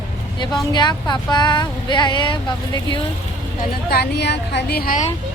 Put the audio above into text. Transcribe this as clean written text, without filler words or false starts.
हे पाहून घ्या, पापा उभे आहे बाबूले घेऊन आणि तानिया खाली आहे.